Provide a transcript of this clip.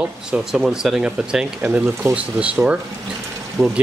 So if someone's setting up a tank and they live close to the store, we'll give